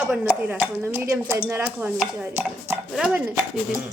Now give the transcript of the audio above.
પણ નથી રાખવાના, મીડિયમ સાઈઝના રાખવાનું છે આ રીતના, બરાબર ને નીતિન?